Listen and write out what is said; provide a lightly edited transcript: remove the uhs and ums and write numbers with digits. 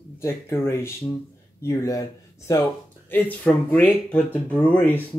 Decoration Juleøl. So it's from Greek, but the brewery is